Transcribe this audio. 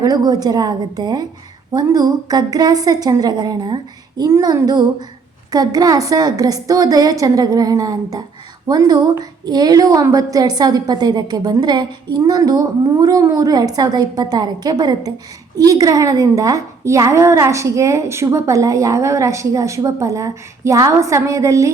ಗೋಚರ ಆಗುತ್ತೆ. ಒಂದು ಖಗ್ರಾಸ ಚಂದ್ರಗ್ರಹಣ, ಇನ್ನೊಂದು ಖಗ್ರಾಸ ಗ್ರಸ್ತೋದಯ ಚಂದ್ರಗ್ರಹಣ ಅಂತ. ಒಂದು 7/9/2025ಕ್ಕೆ ಬಂದರೆ, ಇನ್ನೊಂದು 3/3/2026ಕ್ಕೆ ಬರುತ್ತೆ. ಈ ಗ್ರಹಣದಿಂದ ಯಾವ್ಯಾವ ರಾಶಿಗೆ ಶುಭ ಫಲ, ಯಾವ್ಯಾವ ರಾಶಿಗೆ ಅಶುಭ ಫಲ, ಯಾವ ಸಮಯದಲ್ಲಿ.